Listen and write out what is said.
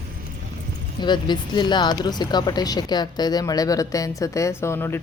ಇವತ್ತು ಬಿಸಿಲಿಲ್ಲ, ಆದರೂ ಸಿಕ್ಕಾಪಟ್ಟೆ ಸೆಕೆ ಆಗ್ತಾಯಿದೆ. ಮಳೆ ಬರುತ್ತೆ ಅನಿಸುತ್ತೆ. ಸೊ ನೋಡಿ.